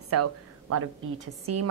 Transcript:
So a lot of B2C